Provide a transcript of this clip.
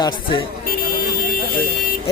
আসছে।